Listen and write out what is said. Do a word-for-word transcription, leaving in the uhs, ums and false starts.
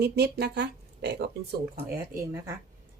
นิดๆนะคะ แต่ก็เป็นสูตรของแอดเองนะคะ